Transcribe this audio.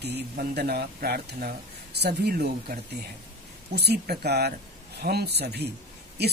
की वंदना प्रार्थना सभी लोग करते हैं। उसी प्रकार हम सभी इस।